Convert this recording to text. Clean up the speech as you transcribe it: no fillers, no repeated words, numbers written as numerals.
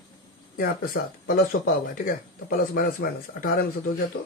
यहाँ पे 7 प्लस छुपा हुआ है, ठीक है, तो plus minus minus 18 में से 2 गया तो।